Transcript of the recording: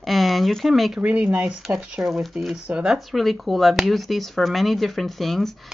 And you can make really nice texture with these. So that's really cool. I've used these for many different things.